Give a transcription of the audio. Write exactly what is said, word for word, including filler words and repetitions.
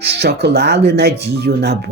що клали надію на.